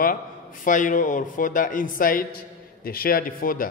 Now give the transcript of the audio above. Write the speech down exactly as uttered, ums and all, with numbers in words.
File or folder inside the shared folder.